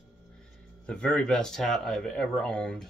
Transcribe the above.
The very best hat I've ever owned.